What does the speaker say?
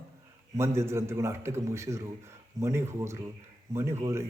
ಮಂದಿ ಇದ್ರು ಅಂತ ಅಷ್ಟಕ್ಕೆ ಮುಗಿಸಿದ್ರು. ಮನೆಗೆ ಹೋದರು. ಮನೆಗೆ ಹೋದ್ರೆ.